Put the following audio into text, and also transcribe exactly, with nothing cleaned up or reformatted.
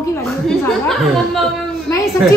की वैल्यू इतनी ज्यादा है। मैं ये सच्ची।